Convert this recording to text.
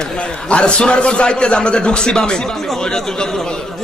আর সোনারগড় যাইতে আমরা যে ঢুকছি বামে।